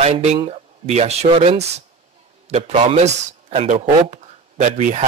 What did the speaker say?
Finding the assurance, the promise, and the hope that we